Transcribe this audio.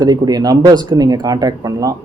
தெரியக்கூடிய நம்பர்ஸ்க்கு நீங்கள் காண்டாக்ட் பண்ணலாம்.